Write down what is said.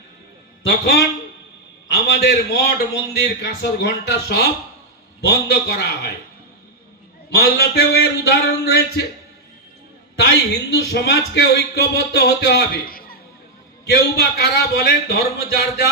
তখন আমাদের মঠ মন্দির কাঁসর ঘন্টা সব বন্ধ করা হয়। মালদাতেও এর উদাহরণ রয়েছে। তাই হিন্দু সমাজকে ঐক্যবদ্ধ হতে হবে। কেউ বা কারা বলে ধর্ম যার যার।